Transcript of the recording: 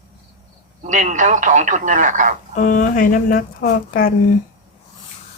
เน้นทั้งสองชุดนั่นแหละครับ อ๋อ ให้น้ำหนักพอกัน